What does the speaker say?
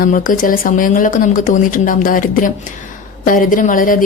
നമുക്ക് ചില സമയങ്ങളിലൊക്കെ നമുക്ക് തോന്നിയിട്ടുണ്ടാകും ദാരിദ്ര്യം വളരെയധികം.